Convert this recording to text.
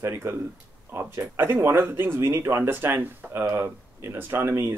Spherical object. I think one of the things we need to understand in astronomy.